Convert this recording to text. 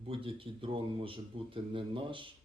Будь-який дрон може бути не наш.